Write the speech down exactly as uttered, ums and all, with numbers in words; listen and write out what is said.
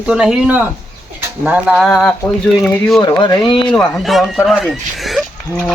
તો નહીં ને? ના ના, કોઈ જોઈ નહીં રહ્યું. હવે રહીને વાહન ધોવાનું કરવા દે.